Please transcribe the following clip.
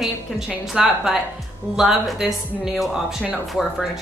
Paint can change that, but love this new option for furniture.